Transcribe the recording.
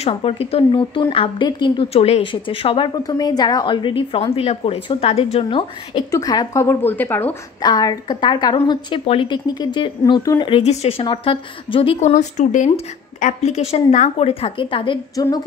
সম্পর্কিত নতুন আপডেট কিন্তু চলে এসেছে। সবার প্রথমে যারা already form fill up করেছো তাদের জন্য একটু খারাপ খবর বলতে পারো। আর তার কারণ হচ্ছে পলিটেকনিকের যে নতুন রেজিস্ট্রেশন, অর্থাৎ যদি কোনো স্টুডেন্ট অ্যাপ্লিকেশন না করে থাকে তাদের জন্য।